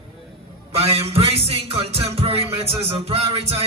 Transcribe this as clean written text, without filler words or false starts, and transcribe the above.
By embracing contemporary methods of prioritizing.